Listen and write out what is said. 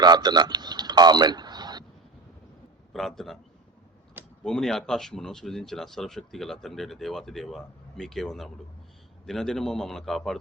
ప్రార్థన. ఆమెన్. ప్రార్థన. భూమిని ఆకాశమును సృజించిన సర్వశక్తి గల తండ్రి అయిన దేవాతి దేవ, మీకే వందనములు. దినదినము మమ్మల్ని కాపాడు.